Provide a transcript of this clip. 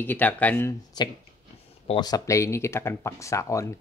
Kita akan cek power supply ini, kita akan paksa on.